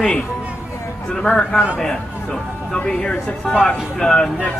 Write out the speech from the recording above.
It's an Americana band, so they'll be here at 6 o'clock next.